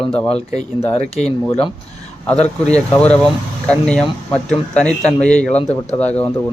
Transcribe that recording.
வாழ்ந்த வாழ்க்கை இந்த அறிக்கையின் மூலம் அதற்குரிய கௌரவம், கண்ணியம் மற்றும் தனித்தன்மையை இழந்து விட்டதாக வந்து.